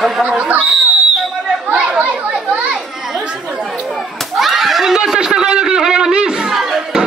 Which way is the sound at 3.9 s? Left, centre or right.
Centre.